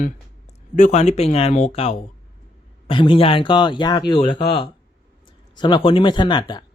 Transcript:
ด้วยความที่เป็นงานโมเก่า แปลงวิญญาณก็ยากอยู่แล้วก็ สำหรับคนที่ไม่ถนัดอ่ะ